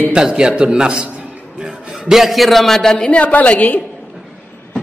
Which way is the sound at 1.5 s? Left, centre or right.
Centre.